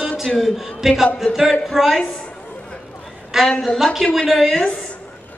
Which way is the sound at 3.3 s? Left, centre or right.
Centre.